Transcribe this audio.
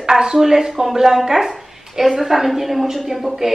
Azules con blancas. Estas también tiene mucho tiempo que